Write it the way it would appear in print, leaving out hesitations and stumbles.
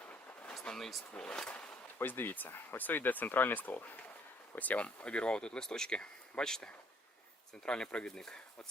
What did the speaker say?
Основний ствол. Ось дивіться, ось йде центральний ствол. Ось я вам обірвав тут листочки, бачите? Центральний провідник. Оце.